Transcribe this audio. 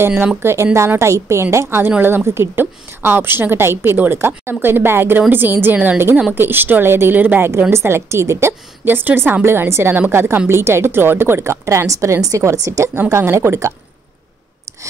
നമുക്ക് എന്താണോ ടൈപ്പ് ചെയ്യേണ്ടത് അതിനുള്ളത് നമുക്ക് കിട്ടും. ആ ഓപ്ഷനൊക്കെ ടൈപ്പ് ചെയ്ത് കൊടുക്കാം. നമുക്കതിന്റെ ബാക്ക്ഗ്രൗണ്ട് ചേഞ്ച് ചെയ്യണമെന്നുണ്ടെങ്കിൽ നമുക്ക് ഇഷ്ടമുള്ള ഏതെങ്കിലും ഒരു ബാക്ക്ഗ്രൗണ്ട് സെലക്ട് ചെയ്തിട്ട് ജസ്റ്റ് ഒരു സാമ്പിൾ കാണിച്ചു തരാം. നമുക്കത് കംപ്ലീറ്റ് ആയിട്ട് ത്രൂ ഔട്ട് കൊടുക്കാം. ട്രാൻസ്പെറൻസി കുറച്ചിട്ട് നമുക്ക് അങ്ങനെ കൊടുക്കാം.